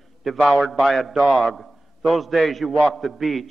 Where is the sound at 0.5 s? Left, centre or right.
Centre.